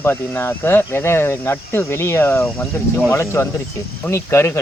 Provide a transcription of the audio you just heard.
பார்த்தீங்கன்னாக்க விதை நட்டு வெளியே வந்துருச்சு, முளைச்சி வந்துருச்சு. நுனி கருகல்.